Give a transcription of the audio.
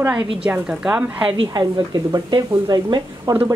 पूरा हैवी जाल का काम, हैवी हैंडवर्क के दुपट्टे फुल साइज में, और दुपट्टे।